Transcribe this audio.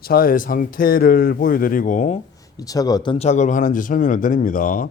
차의 상태를 보여드리고 이 차가 어떤 작업을 하는지 설명을 드립니다.